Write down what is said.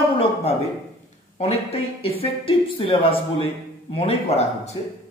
তুলনামূলকভাবে অনেকটাই effective syllabus বলে মনে করা হচ্ছে।